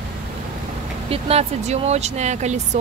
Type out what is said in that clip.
15-дюймовочное колесо.